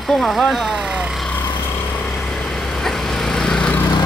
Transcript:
Kawngah khan.